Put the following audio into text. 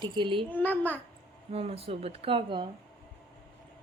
केली? Mamma. Mamma सोबत का ग?